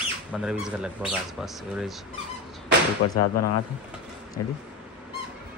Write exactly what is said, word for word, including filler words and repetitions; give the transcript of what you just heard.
पंद्रह बीस घर लगभग आसपास एवरेज। तो प्रसाद बनात है यदि।